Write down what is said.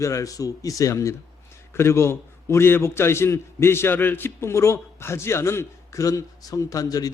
구별할 수 있어야 합니다. 그리고 우리의 목자이신 메시아를 기쁨으로 맞이하는 그런 성탄절이.